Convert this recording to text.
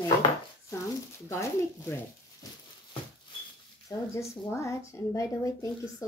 Make some garlic bread. So just watch. And by the way, thank you so